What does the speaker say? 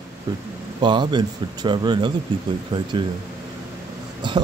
For Bob and for Trevor and other people at Criteria.